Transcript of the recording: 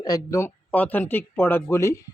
একদম অথেন্টিক প্রোডাক্টগুলি।